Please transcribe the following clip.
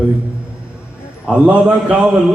அல்லாஹ் தான் காவல்.